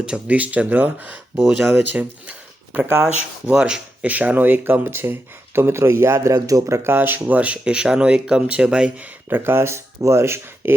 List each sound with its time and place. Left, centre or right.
0.0 s speech: centre
1.4 s speech: centre
1.6 s speech: right
6.3 s speech: right
6.9 s speech: right
7.3 s speech: right
9.0 s speech: right